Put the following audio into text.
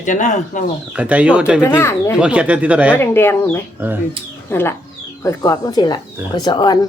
จะน่าเราบอก กระจายอยู่ใจไปตีว่าเขียดจะตีตัวไหน หัวแดงๆเห็นไหม เออ นั่นล่ะข่อยกรอบจังซี่ล่ะข่อยสะอ่อน